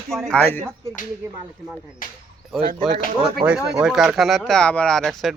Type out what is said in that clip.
আজ ওই কারখানাতে আবার আরেক সেট।